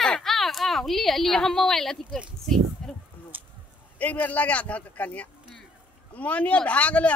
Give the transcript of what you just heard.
आओ आओ, लिअ लिअ, हम मोबाइल अथी कर दै छी। एक बेर लगा दह तऽ कनिया, मने भए गेलै।